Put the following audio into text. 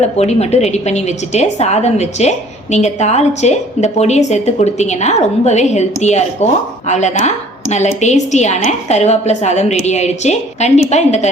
பொடி மட்டும் ரெடி பண்ணி வச்சுட்டு சாதம் வச்சு நீங்கள் தாளித்து இந்த பொடியை சேர்த்து கொடுத்தீங்கன்னா ரொம்பவே ஹெல்த்தியாக இருக்கும். அவ்வளோதான், நல்ல டேஸ்டியான கருவேப்பிலை சாதம் ரெடி ஆயிடுச்சு. கண்டிப்பாக இந்த